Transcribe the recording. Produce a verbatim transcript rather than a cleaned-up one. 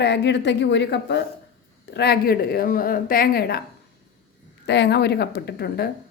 റാഗി എടുത്തേക്ക് ഒരു കപ്പ് റാഗി ഇട തേങ്ങ ഇടാം. തേങ്ങ ഒരു കപ്പ് ഇട്ടിട്ടുണ്ട്.